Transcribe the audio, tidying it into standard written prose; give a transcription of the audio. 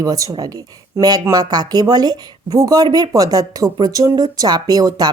বছর আগে। ম্যাগমা কাকে বলে? ভূগর্ভের পদার্থ প্রচণ্ড চাপে ও তাপে।